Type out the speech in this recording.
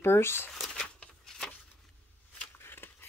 Papers.